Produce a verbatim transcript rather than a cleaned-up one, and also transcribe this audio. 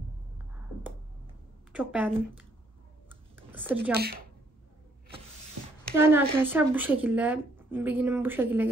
Çok beğendim. Isıracağım. Yani arkadaşlar bu şekilde. Bir günüm bu şekilde.